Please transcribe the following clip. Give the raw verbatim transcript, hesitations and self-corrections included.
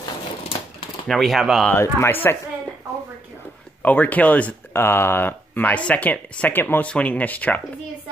Now we have uh, my second. Overkill. Overkill is uh, my second second most winningest truck. Is he a